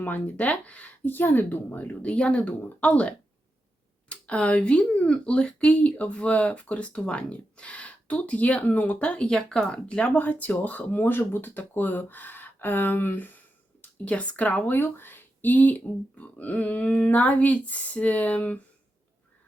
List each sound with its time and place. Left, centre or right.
0.0 s speech: left
10.2 s speech: left
14.0 s speech: left
14.8 s speech: left